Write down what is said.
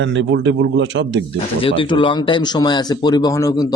Nipple টিপুল গুলো সব দিক দিয়ে আচ্ছা, যেহেতু একটু লং টাইম সময় আছে, পরিবহনেও কিন্তু।